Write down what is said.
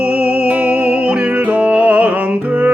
일 당한.